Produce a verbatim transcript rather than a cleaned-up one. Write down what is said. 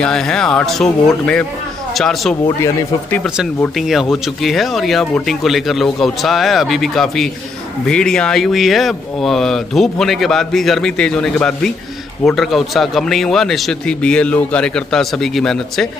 आए हैं। आठ सौ वोट में चार सौ वोट यानी पचास परसेंट वोटिंग यहाँ हो चुकी है और यहाँ वोटिंग को लेकर लोगों का उत्साह है। अभी भी काफ़ी भीड़ यहाँ आई हुई है। धूप होने के बाद भी, गर्मी तेज होने के बाद भी वोटर का उत्साह कम नहीं हुआ। निश्चित ही B L O कार्यकर्ता सभी की मेहनत से।